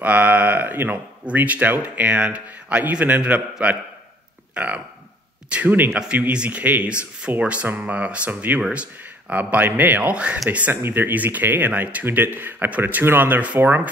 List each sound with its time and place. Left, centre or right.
0.0 s speech: centre
10.7 s speech: right